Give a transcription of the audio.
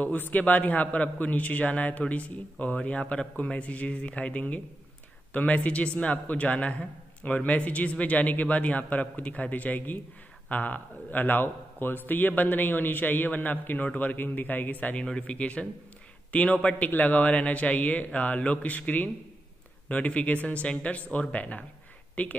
तो उसके बाद यहाँ पर आपको नीचे जाना है थोड़ी सी और यहाँ पर आपको मैसेजेस दिखाई देंगे। तो मैसेजेस में आपको जाना है और मैसेजेस में जाने के बाद यहाँ पर आपको दिखाई दे जाएगी अलाउ कॉल्स। तो ये बंद नहीं होनी चाहिए वरना आपकी not working दिखाएगी सारी नोटिफिकेशन। तीनों पर टिक लगा हुआ रहना चाहिए, lock screen, notification centres और बैनर, ठीक है।